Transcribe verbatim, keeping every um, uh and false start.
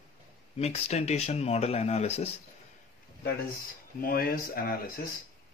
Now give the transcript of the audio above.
Mixed dentition model analysis, that is Moyer's analysis.